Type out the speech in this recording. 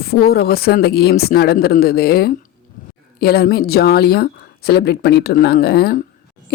4 hours அந்த games நடந்திருந்தது. எல்லாருமே ஜாலியாக செலிப்ரேட் பண்ணிகிட்டு இருந்தாங்க.